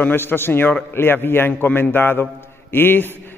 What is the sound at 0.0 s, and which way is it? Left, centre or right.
A man's voice, left.